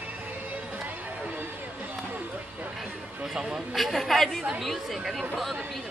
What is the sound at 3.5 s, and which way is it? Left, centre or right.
A woman's voice, centre.